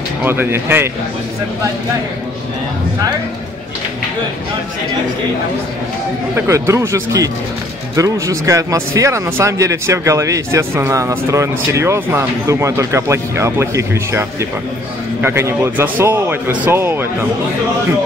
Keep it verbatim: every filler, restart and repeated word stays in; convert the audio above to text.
Вот они, hey. Такой дружеский, дружеская атмосфера. На самом деле все в голове, естественно, настроены серьезно. Думают только о, плохих, о плохих вещах, типа, как они будут засовывать, высовывать там.